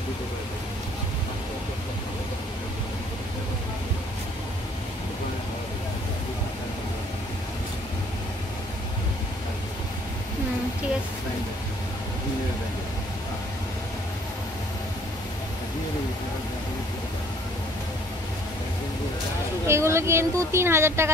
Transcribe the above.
ঠিক আছে। এগুলো কিন্তু 3000 টাকা।